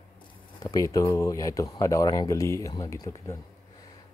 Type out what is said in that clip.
Tapi itu ya itu ada orang yang geli sama gitu gitu.